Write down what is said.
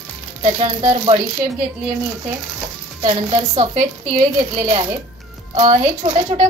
त्याच्यानंतर बडीशेप घेतली आहे मी इथे. त्यानंतर सफेद तीळ घेतलेले आहेत. हे छोट्या छोट्या.